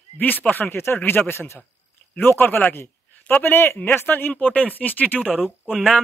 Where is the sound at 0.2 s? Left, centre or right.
Left.